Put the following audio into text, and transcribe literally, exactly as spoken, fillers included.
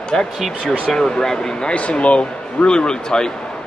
That keeps your center of gravity nice and low, really, really tight.